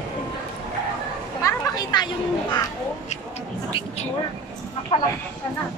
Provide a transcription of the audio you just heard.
Para makita yung mukha ko sa picture. Napalagpas ka na.